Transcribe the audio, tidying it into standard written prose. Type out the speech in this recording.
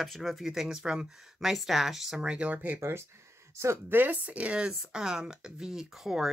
Exception of a few things from my stash, some regular papers. So this is the core.